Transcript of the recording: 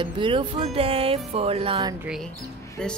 A beautiful day for laundry. This